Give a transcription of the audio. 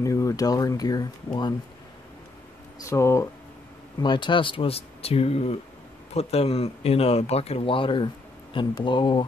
new Delrin Gear one. So my test was to put them in a bucket of water and blow